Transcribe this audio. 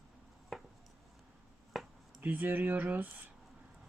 Düz örüyoruz.